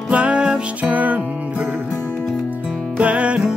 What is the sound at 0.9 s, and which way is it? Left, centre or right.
Music, right.